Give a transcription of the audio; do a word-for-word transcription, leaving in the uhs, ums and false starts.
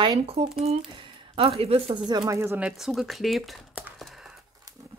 Reingucken. Ach, ihr wisst, das ist ja immer hier so nett zugeklebt.